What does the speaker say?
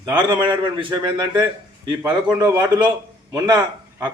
దారుణమైనటువంటి విషయం ఏంటంటే ఈ 11వ వార్డులో మొన్న ఆ